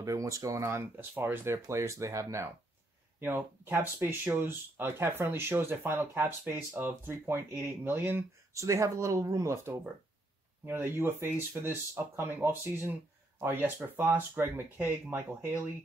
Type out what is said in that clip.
What's going on as far as their players they have now. You know, cap space shows, CapFriendly shows their final cap space of 3.88 million, so they have a little room left over. You know, the UFAs for this upcoming offseason are Jesper Foss, Greg McKegg, Michael Haley,